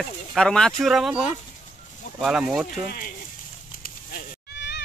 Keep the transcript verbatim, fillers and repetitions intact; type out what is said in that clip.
Karo maju ora apa? Walah mudun.